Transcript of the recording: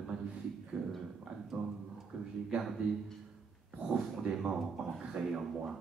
Magnifique album que j'ai gardé profondément ancré en moi.